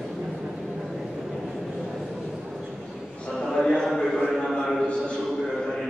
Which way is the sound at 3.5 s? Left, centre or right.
Centre.